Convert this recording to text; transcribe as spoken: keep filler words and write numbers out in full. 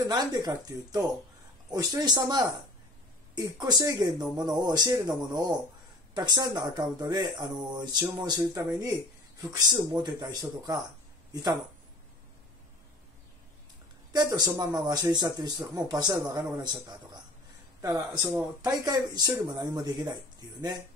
なんでかっていうと、お一人様いっこ制限のものを、セールのものをたくさんのアカウントであの注文するために複数持ってた人とかいたの。で、あとそのまま忘れちゃってる人とか、もうパスワードわからなくなっちゃったとか。だからその退会処理も何もできないっていうね。